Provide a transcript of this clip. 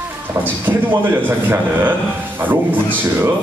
마치 캣우먼을 연상케 하는 롱 부츠.